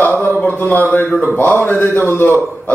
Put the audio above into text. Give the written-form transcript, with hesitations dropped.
ఆధారపడుతున్నారనేటువంటి భావన ఏదైతే ఉందో.